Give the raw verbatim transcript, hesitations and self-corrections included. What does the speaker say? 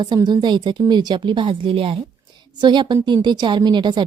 समजून जायचं की मिरची आपली भाजलेली आहे. सो हे आपण तीन ते चार मिनिटासाठी.